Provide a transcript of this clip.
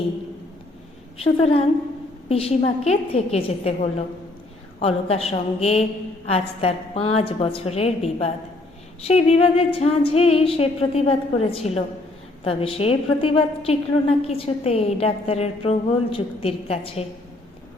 সুতরাং পিসিমাকে থেকে যেতে হলো। অলকার সঙ্গে আজ তার 5 বছরের বিবাদ। সেই বিবাদের ঝাঁঝেই সে প্রতিবাদ করেছিল, তবে সে প্রতিবাদ টিকল না কিছুতেই ডাক্তারের প্রবল যুক্তির কাছে।